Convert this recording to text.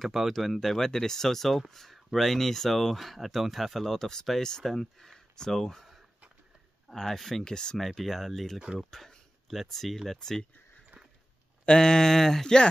About when the weather is so rainy, so I don't have a lot of space then. So I think it's maybe a little group. Let's see, let's see. Yeah.